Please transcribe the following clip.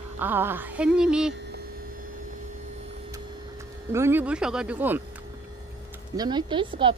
아, 햇님이 눈이 부셔가지고 눈을 뜰 수가 없.